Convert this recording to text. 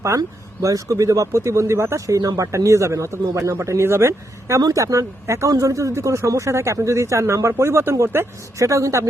পান, বয়স্ক বিধবা প্রতিবন্ধী ভাতা, সেই নাম্বারটা নিয়ে যাবেন, অর্থাৎ মোবাইল নাম্বারটা নিয়ে যাবেন। এমনকি আপনার অ্যাকাউন্ট জনিত যদি কোনো সমস্যা থাকে, আপনি যদি চান নাম্বার পরিবর্তন করতে, সেটাও কিন্তু আপনি।